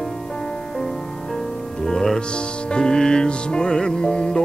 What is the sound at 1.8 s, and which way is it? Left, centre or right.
Music, centre.